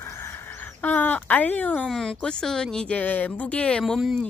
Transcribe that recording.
알리움 꽃은 이제 무게에 못